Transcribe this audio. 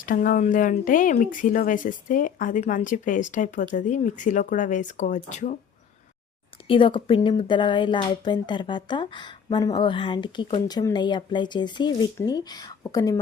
కష్టంగా ఉంది అంటే మిక్సీలో వేసేస్తే అది మంచి పేస్ట్ అయిపోతుంది. మిక్సీలో కూడా వేసుకోవచ్చు. ఇది ఒక పిండి ముద్దలాగా ఇలా అయిపోయిన తర్వాత మనం ఒక హ్యాండ్కి కొంచెం నెయ్యి అప్లై చేసి వీటిని ఒక నిమ్మ.